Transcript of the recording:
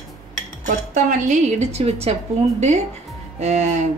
கொத்தமல்லி, இடித்து வச்ச பூண்டு,